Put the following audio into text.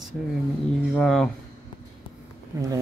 Sơ mi vào. Mình.